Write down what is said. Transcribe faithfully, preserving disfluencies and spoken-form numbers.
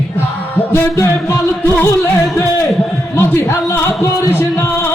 দে দে পাল তুলে দে, মাঝি হেলা করিস না।